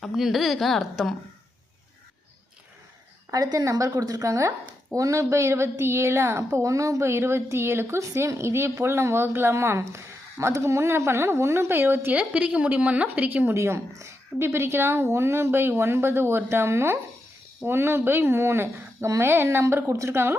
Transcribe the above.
அப்படின்றது இதுக்கான அர்த்தம். அடுத்த நம்பர் கொடுத்துருக்காங்க 1/27. அப்போ 1/27க்கும் சேம் இதே போல் நம்ம வகுக்கலாமா? அதுக்கு முன்னே என்ன பண்ணலாம்? 1/27 பிரிக்க முடியுமான்னா பிரிக்க முடியும். எப்படி பிரிக்கலாம்? 1/9 ஒரு டேர்ம்னும் 1/3 இங்கே மேலே என்ன நம்பர் கொடுத்துருக்காங்களோ.